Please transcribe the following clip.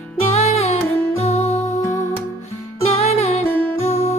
Na na na no, na na na no.